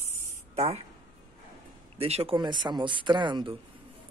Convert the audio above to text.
Tá? Deixa eu começar mostrando.